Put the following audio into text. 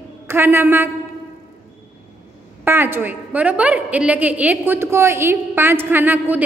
ખાનામાં 5 હોય, બરોબર? એટલે કે એક કૂદકો એ 5 ખાના કૂદે.